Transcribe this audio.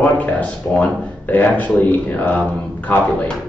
Broadcast spawn, they actually copulate.